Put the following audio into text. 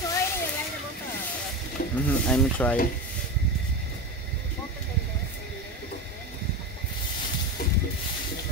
Hay mucho aire.